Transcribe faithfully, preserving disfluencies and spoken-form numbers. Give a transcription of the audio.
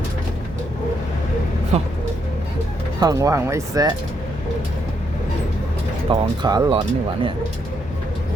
ห้องว่างไว้แซะ ตองขาหลอนนี่หวะเนี่ย